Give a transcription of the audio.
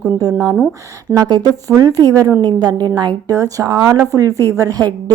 అనుకుంటున్నాను. నాకైతే full fever ఉండిందండి నైట్, చాలా full fever, head.